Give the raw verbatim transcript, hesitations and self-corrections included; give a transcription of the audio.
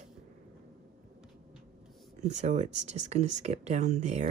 And so it's just gonna skip down there.